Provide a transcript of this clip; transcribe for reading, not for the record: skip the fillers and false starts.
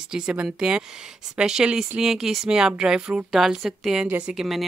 से बनते हैं। स्पेशल इसलिए कि इसमें आप ड्राई फ्रूट डाल सकते हैं, जैसे कि मैंने।